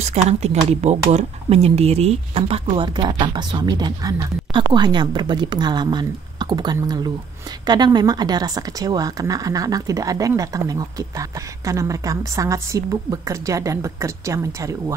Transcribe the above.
Sekarang tinggal di Bogor, menyendiri, tanpa keluarga, tanpa suami dan anak. Aku hanya berbagi pengalaman, aku bukan mengeluh. Kadang memang ada rasa kecewa karena anak-anak tidak ada yang datang nengok kita, karena mereka sangat sibuk bekerja dan bekerja mencari uang.